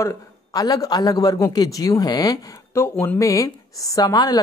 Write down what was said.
और अलग अलग वर्गों के जीव हैं तो उनमें समान।